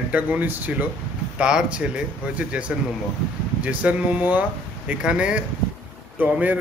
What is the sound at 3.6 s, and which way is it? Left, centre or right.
Speech, centre.